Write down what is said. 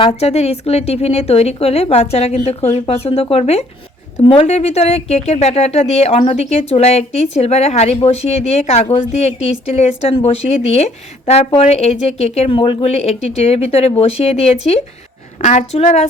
বাচ্চাদের স্কুলে টিফিনে তৈরি করলে বাচ্চারা কিন্তু খুবই পছন্দ করবে। তো মোল্ডের ভিতরে কেকের ব্যাটারটা দিয়ে অন্যদিকে চুলায় একটি সিলভারের হাঁড়ি বসিয়ে দিয়ে কাগজ দিয়ে একটি স্টিলের স্ট্যান্ড বসিয়ে দিয়ে তারপরে এই যে কেকের মোল্ডগুলি একটি ট্রের ভিতরে বসিয়ে দিয়েছি। আর চুলার আঁচ